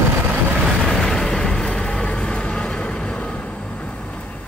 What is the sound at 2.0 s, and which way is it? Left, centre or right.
Vehicle, left.